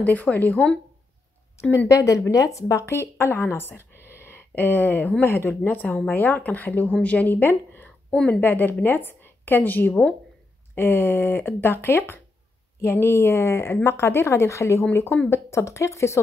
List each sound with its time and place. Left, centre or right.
0.0 s speech: left
1.9 s a woman's voice: left